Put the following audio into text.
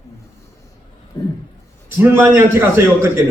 줄마니한테 갔어요. 그때는.